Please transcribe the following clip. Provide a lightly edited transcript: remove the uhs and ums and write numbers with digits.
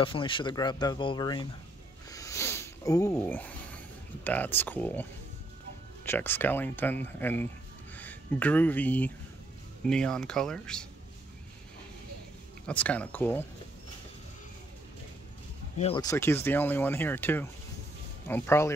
Definitely should have grabbed that Wolverine. Ooh, that's cool. Jack Skellington in groovy neon colors. That's kind of cool. Yeah, looks like he's the only one here too. I'll probably